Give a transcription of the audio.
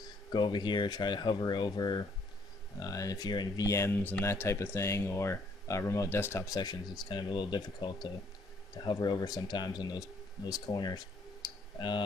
Go over here, try to hover over, and if you're in VMs and that type of thing, or remote desktop sessions, it's kind of a little difficult to hover over sometimes in those corners.